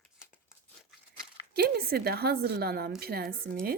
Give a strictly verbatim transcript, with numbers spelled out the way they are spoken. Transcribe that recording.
Gemisi de hazırlanan prensimiz.